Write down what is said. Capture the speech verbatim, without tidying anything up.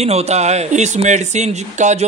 होता है। इस मेडिसिन का जो।